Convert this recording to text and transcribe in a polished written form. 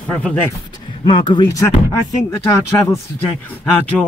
Of a lift, Margarita. I think that our travels today are